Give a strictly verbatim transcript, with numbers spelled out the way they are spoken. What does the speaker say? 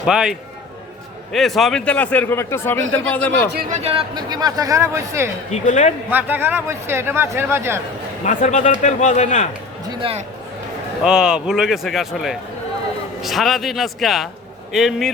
ভাই, এই সয়াবিন তেল আছে, এরকম একটা সয়াবিন তেল পাওয়া যাবে? মাছের বাজার, আপনার কি মাথা খারাপ হয়েছে? কি করলেন? মাথা খারাপ হয়েছে, এটা মাছের বাজার। মাছের বাজারে তেল পাওয়া যায় না? জি না। ও, ভুল হয়ে গেছে আসলে। সারাদিন আজকে এই মির।